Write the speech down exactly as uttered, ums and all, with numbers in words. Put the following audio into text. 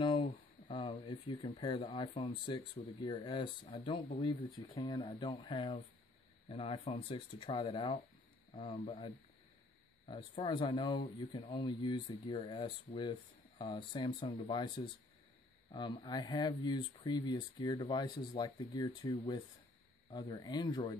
Know uh, if you compare the iPhone six with the Gear S. I don't believe that you can. I don't have an iPhone six to try that out. Um, but I, as far as I know, you can only use the Gear S with uh, Samsung devices. Um, I have used previous Gear devices like the Gear two with other Android.